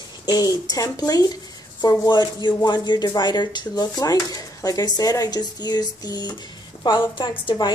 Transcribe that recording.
A template for what you want your divider to look like. Like I said, I just used the Filofax divider.